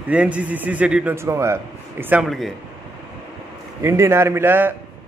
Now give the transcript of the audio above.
இது NCC C சர்டிஃபிகேட்னு வச்சுக்கோங்க. எக்ஸாம்பிளுக்கு இந்தியன் ஆர்மியில்.